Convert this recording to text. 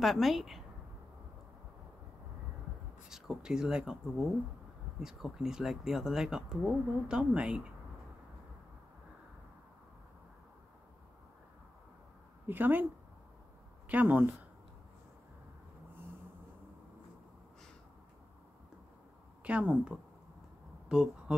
Back, mate. Just cocked his leg up the wall. He's cocking his leg, the other leg up the wall. Well done, mate. You coming? Come on. Come on, Bub. Bub.